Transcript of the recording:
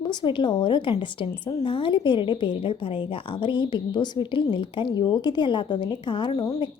Boss വീട്ടിലെ ഓരോ കണ്ടസ്റ്റൻസും 4 പേരുടെ പേരുകൾ പറയുക. അവർ ഈ ബിഗ് ബോസ് വീട്ടിൽ നിൽക്കാൻ യോഗ്യതയല്ലാത്തതിന്റെ കാരണവും.